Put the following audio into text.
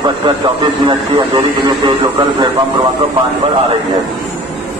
1:34 की अंधेरी के लिए तेज लोकल प्लेटफॉर्म क्रमांक 5 पर आ रही है।